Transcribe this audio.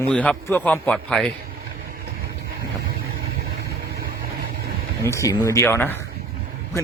มือครับเพื่อความปลอดภัย นะครับ อันนี้ขี่มือเดียวนะ